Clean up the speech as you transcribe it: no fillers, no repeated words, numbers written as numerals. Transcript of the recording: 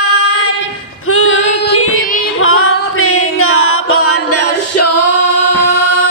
Who keep popping up on the shore?